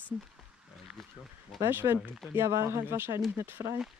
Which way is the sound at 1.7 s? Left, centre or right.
Right.